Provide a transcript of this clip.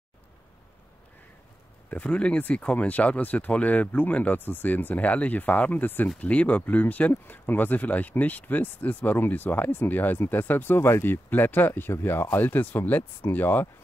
Der Frühling ist gekommen. Schaut, was für tolle Blumen da zu sehen sind. Herrliche Farben, das sind Leberblümchen. Und was ihr vielleicht nicht wisst, ist, warum die so heißen. Die heißen deshalb so, weil die Blätter, ich habe hier ein altes vom letzten Jahr,